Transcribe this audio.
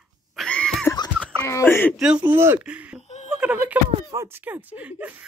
Just look. Look at the camera fudge sketch.